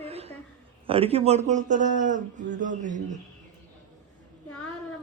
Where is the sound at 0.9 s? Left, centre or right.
Right.